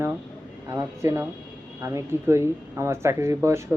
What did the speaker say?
আমাকে চেনো, আমি কি করি, আমার চাকরির বয়স কত।